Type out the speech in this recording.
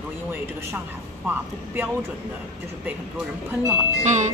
都因为这个上海话不标准的，就是被很多人喷了嘛。